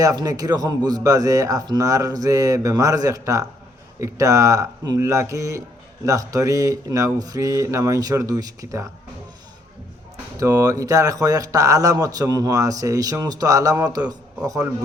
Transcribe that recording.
আপনি কীরকম বুঝবা যে আপনার যে বেমার যে একটা একটা মুল্লাকি ডাক্তারি না উফরি না মানুষের দোষ কিতা? তো এটার কয়েকটা আলামত সমূহ আছে। এই সমস্ত আলামত অকল।